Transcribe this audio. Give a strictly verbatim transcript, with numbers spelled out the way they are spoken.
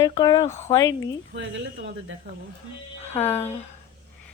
করা হয়নি। হয়ে গেলে তোমাদের দেখাবো। হ্যাঁ।